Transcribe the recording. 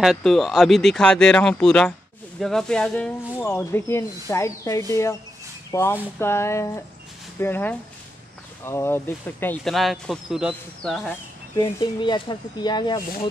है, तो अभी दिखा दे रहा हूँ पूरा जगह पे आ गए हूँ। और देखिए साइड साइड यह पाम का पेड़ है और देख सकते हैं इतना खूबसूरत सा है, पेंटिंग भी अच्छा से किया गया, बहुत।